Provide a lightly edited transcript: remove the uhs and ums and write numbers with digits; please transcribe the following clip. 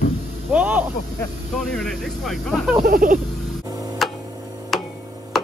What? Can't even it this way, can I?